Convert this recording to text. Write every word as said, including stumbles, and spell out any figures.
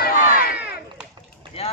Ya.